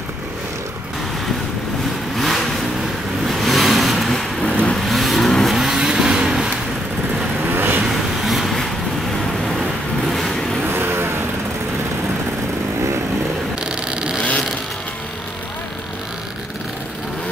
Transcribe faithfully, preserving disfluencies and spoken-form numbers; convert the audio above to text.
(no speech)